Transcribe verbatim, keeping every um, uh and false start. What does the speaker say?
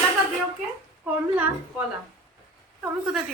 দে ওকে। কমলা। কলা। আমি কোথা থেকে?